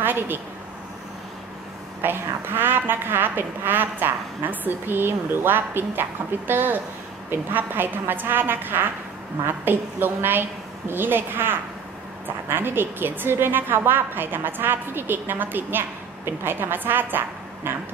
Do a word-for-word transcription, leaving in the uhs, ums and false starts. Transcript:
ให้เด็กๆไปหาภาพนะคะเป็นภาพจากหนังสือพิมพ์หรือว่าปริ้นจากคอมพิวเตอร์เป็นภาพภัยธรรมชาตินะคะมาติดลงในนี้เลยค่ะ จากนั้นให้เด็กเขียนชื่อด้วยนะคะว่าภัยธรรมชาติที่เด็กๆนำมาติดเนี่ยเป็นภัยธรรมชาติจากน้ำ